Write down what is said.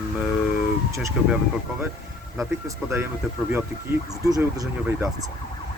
Ciężkie objawy kolkowe, natychmiast podajemy te probiotyki w dużej uderzeniowej dawce.